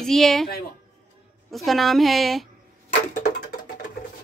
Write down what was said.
है, उसका नाम है।